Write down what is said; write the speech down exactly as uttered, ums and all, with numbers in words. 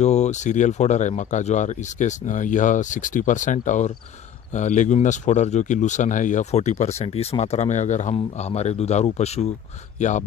जो serial fodder है मक्का, ज्वार, इसके यह साठ परसेंट और लेग्यूमिनस फोडर जो कि लूसन है यह चालीस परसेंट, इस मात्रा में अगर हम हमारे दुधारू पशु या।